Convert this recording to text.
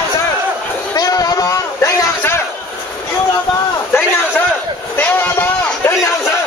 上，屌老母，頂硬上，屌老母，頂硬上，屌老母，頂硬上。